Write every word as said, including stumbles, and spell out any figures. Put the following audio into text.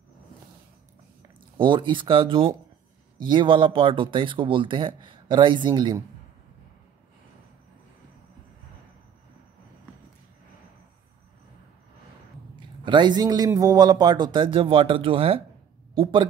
और इसका जो ये वाला पार्ट होता है इसको बोलते हैं rising limb. Rising limb वो वाला पार्ट होता है जब वाटर जो है ऊपर।